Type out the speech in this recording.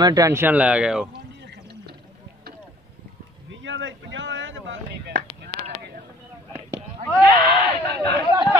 میں ٹینشن لے گئے او۔